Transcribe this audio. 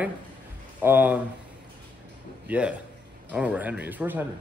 Yeah. I don't know where Henry is. Where's Henry?